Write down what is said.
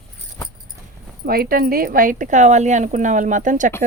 White అండి. White కావాలి అనుకున్న వాళ్ళు మాత్రం చక్కగా.